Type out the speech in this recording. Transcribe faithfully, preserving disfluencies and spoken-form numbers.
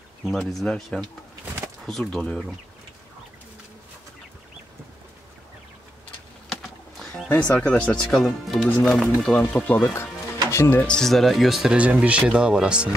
Bunları izlerken huzur doluyorum. Neyse arkadaşlar, çıkalım. Bıldırcınların yumurtalarını topladık. Şimdi sizlere göstereceğim bir şey daha var aslında.